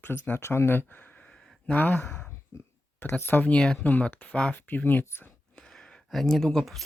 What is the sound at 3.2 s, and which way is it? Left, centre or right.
Speech, left.